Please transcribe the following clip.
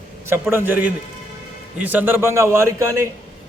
చెప్పడం జరిగింది. ఈ సందర్భంగా వారికి కానీ